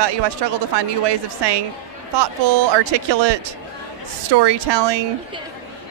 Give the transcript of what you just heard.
You, I struggle to find new ways of saying thoughtful, articulate, storytelling.